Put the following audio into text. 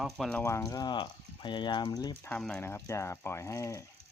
ข้อควรระวังก็พยายามรีบทำหน่อยนะครับ อย่าปล่อยให้